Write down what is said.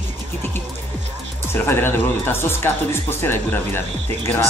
Se lo fai tenendo premuto il tasto scatto ti sposterai più rapidamente.